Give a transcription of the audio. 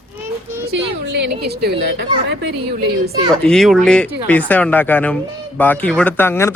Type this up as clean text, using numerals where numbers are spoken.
പക്ഷേ ഈ ഉള്ളി എനിക്ക് ഇഷ്ടമില്ല കേട്ടോ. കുറെ പേര് ഈ ഉള്ളി യൂസ് ചെയ്യും. ഈ ഉള്ളി പിസ്സ ഉണ്ടാക്കാനും ബാക്കി ഇവിടുത്തെ അങ്ങനത്തെ.